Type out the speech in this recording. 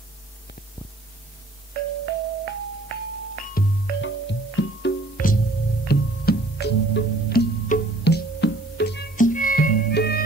(no speech)